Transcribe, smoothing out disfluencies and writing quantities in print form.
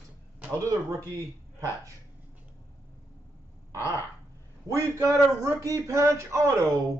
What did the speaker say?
I'll do the rookie patch. Ah, we've got a rookie patch auto.